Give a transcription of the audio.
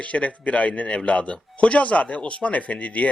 Şerefli bir ailenin evladı. Hocazade Osman Efendi diye.